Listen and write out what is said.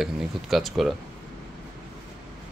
দেখেন নিখুঁত কাজ করা।